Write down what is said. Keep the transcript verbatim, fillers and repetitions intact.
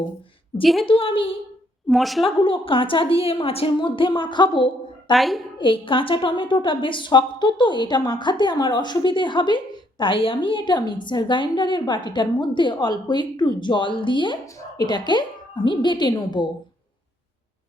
যেহেতু আমি মশলাগুলো কাঁচা দিয়ে মাছের মধ্যে মাখাবো, তাই এই কাঁচা টমেটোটা বেশ শক্ত, তো এটা মাখাতে আমার অসুবিধে হবে। তাই আমি এটা মিক্সার গ্রাইন্ডারের বাটিটার মধ্যে অল্প একটু জল দিয়ে এটাকে আমি বেটে নেব।